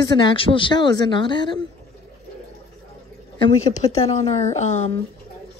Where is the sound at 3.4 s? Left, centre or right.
Left.